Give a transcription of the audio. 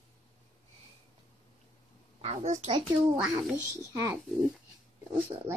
That was like a rabbit she had. That was like.